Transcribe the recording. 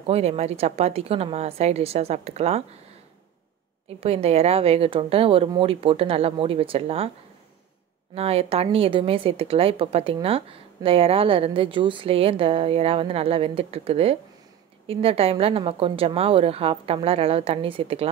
இதே மாதிரி சப்பாத்திக்கும் நம்ம சைட் டிஷ்ஷாக சாப்பிட்டுக்கலாம். இப்போ இந்த எறா வேகட்டுன்ட்டு ஒரு மூடி போட்டு நல்லா மூடி வச்சிடலாம். நான் தண்ணி எதுவுமே சேர்த்துக்கல. இப்போ பார்த்திங்கன்னா இந்த எறாலேருந்து ஜூஸ்லேயே இந்த எறா வந்து நல்லா வெந்துட்டுருக்குது. இந்த டைமில் நம்ம கொஞ்சமாக ஒரு ஹாஃப் டம்ளர் அளவு தண்ணி சேர்த்துக்கலாம்.